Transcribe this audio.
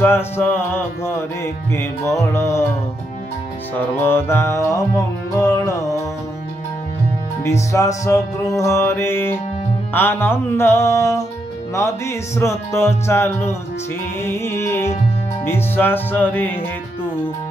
ବିଶ୍ୱାସ ଘରେ କେବଳ ସର୍ବଦା ଅମଙ୍ଗଳ। ବିଶ୍ୱାସ ଗୃହରେ ଆନନ୍ଦ ନଦୀ ସ୍ରୋତ ଚାଲୁଛି, ବିଶ୍ୱାସରେ ହେତୁ।